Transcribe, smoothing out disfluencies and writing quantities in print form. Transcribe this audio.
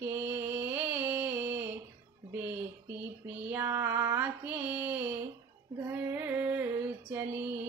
के बेटी पिया के घर चली।